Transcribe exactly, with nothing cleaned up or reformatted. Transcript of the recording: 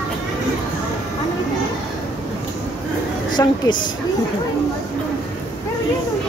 Sangkis. Pero yellow.